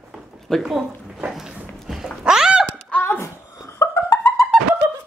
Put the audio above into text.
Like, Ah!